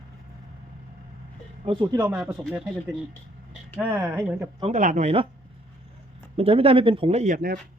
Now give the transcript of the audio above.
เอาสูตรที่เรามาผสมเนี่ยให้มันเป็น ให้เหมือนกับท้องตลาดหน่อยเนาะ มันจะไม่ได้ไม่เป็นผงละเอียดนะครับ